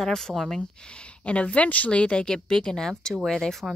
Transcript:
That are forming, and eventually they get big enough to where they form.